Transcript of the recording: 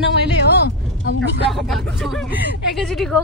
मैले हो अब एकैचोटि।